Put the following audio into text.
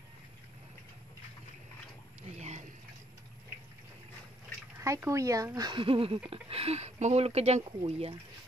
Ayan. Hi, kuya. Mahulog ka dyan, kuya.